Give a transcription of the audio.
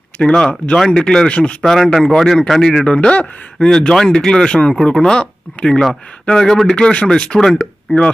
ஓகேங்களா? Joint declarations, parent and guardian candidate வந்து நீங்கள் ஜாயிண்ட் டிக்ளரேஷன் கொடுக்கணும், ஓகேங்களா? தென் அதுக்கப்புறம் declaration by student, ஓகேங்களா?